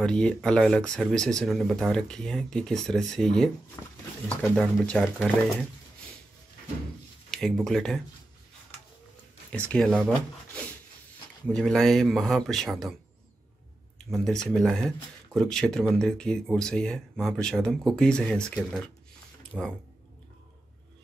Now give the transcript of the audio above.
और ये अलग अलग सर्विसेज इन्होंने बता रखी हैं कि किस तरह से ये इसका धर्म प्रचार कर रहे हैं। एक बुकलेट है। इसके अलावा मुझे मिला है महाप्रसादम, मंदिर से मिला है, कुरुक्षेत्र मंदिर की ओर से ही है महाप्रसादम। कुकीज़ हैं इसके अंदर, वाह।